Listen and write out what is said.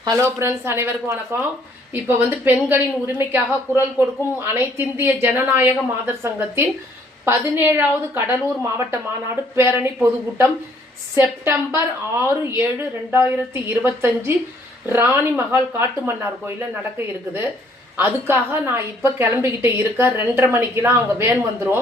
Hello friends, அனைவருக்கும் வணக்கம். இப்போ வந்து பெண்களின் உரிமைக்காக குரல் கொடுக்கும் அனைத்திந்திய ஜனநாயக மாதர் சங்கத்தின் 17வது கடலூர் மாவட்ட மாநாடு பேரணி பொதுக்கூட்டம் செப்டம்பர் 6, 7, 2025 ராணி மகால் காட்டுமன்னார் கோயிலில் நடக்க இருக்குது. அதுக்காக நான் இப்போ கிளம்பிக்கிட்டு இருக்கேன். 2:30 மணிக்கெல்லாம் அங்கே வேன் வந்துடும்.